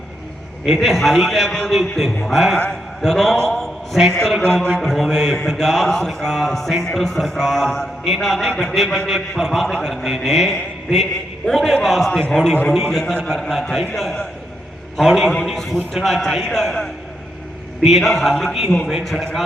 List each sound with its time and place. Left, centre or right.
0.6 s a man's voice: centre
4.4 s a man's voice: centre
17.9 s a man's voice: centre